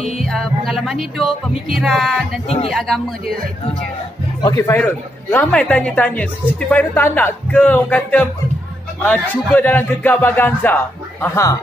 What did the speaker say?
Pengalaman hidup, pemikiran dan tinggi agama dia, itu je. Okey Fairuz, ramai tanya-tanya, Siti Fairuz tak nak ke orang kata cuba dalam Gegar Vaganza? Aha.